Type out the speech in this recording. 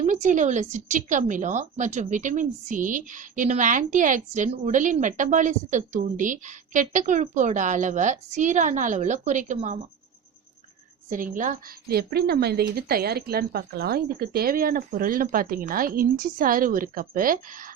எலுமிச்சையில் உள்ள சிட்ரிக் அமிலம் மற்றும் விட்டமின் சி என்னும் ஆன்டி ஆக்சிடென்ட் உடலின் மெட்டபாலிசத்தை தூண்டி கெட்ட கொழுப்போட அளவை சீரான அளவில் குறைக்குமாமா. சரிங்களா? இது எப்படி நம்ம இது தயாரிக்கலாம்னு பார்க்கலாம். இதுக்கு தேவையான பொருள்னு பார்த்தீங்கன்னா இஞ்சி சாறு ஒரு கப்பு,